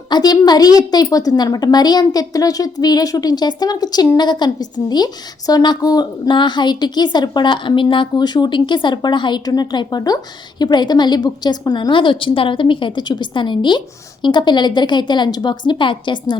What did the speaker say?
అది మరీ ఎత్తు అయిపోతుంది అనమాట. మరీ అంత ఎత్తులో వీడియో షూటింగ్ చేస్తే మనకి చిన్నగా కనిపిస్తుంది. సో నాకు నా హైట్కి సరిపడా, I mean నాకు షూటింగ్కి సరిపడా హైట్ ఉన్న ట్రైపాడ్ ఇప్పుడైతే మళ్ళీ బుక్ చేసుకున్నాను. అది వచ్చిన తర్వాత మీకు అయితే చూపిస్తానండి. ఇంకా పిల్లలిద్దరికైతే లంచ్ బాక్స్ని ప్యాక్ చేస్తున్నాను.